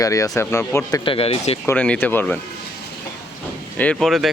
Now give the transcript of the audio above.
গাড়ি আছে, আপনার প্রত্যেকটা গাড়ি চেক করে নিতে পারবেন। এরপরে।